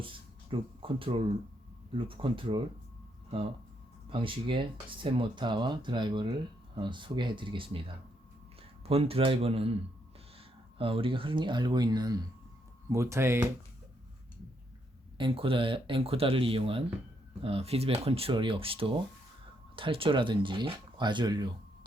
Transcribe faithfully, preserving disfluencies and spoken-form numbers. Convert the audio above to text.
Loop control, loop control 어, 방식의 스텝 모터와 드라이버를 어, 소개해 드리겠습니다. 본 드라이버는 어, 우리가 흔히 알고 있는 모터의 encoder, encoder를 이용한 어, 피드백 컨트롤이 없이도 탈조라든지 과전류,